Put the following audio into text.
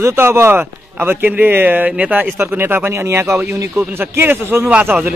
हजुर त अब केन्द्रीय नेता स्तरको नेता पनि अनि यहाँको अब युनिटको पनि छ, के सोच्नु भएको छ हजुरले?